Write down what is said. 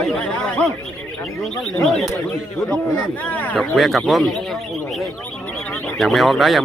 จบเวียกับผม ยังไม่ออกได้ยัง